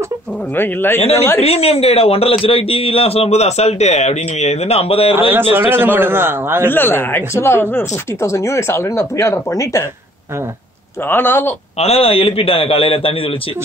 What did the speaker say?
ஒன்றும் இல்லை. ஏன்னா நீ பிரீமியம் கைடா 1.5 லட்ச ரூபாய்க்கு டிவி எல்லாம் சொல்லும்போது அசால்ட்டு அப்படின்னு, இது என்ன 50,000 ரூபாய்க்கு சொல்றது மட்டும்தான். இல்ல, ஆக்சுவலா வந்து 50,000 யூனிட்ஸ் ஆல்ரெடி நான் ப்ரீ ஆர்டர் பண்ணிட்டேன். ஆனாலும் ஆனா எழுப்பிட்டாங்க காலையில தண்ணி தெளிச்சு.